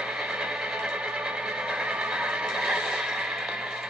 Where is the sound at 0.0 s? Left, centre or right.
Centre.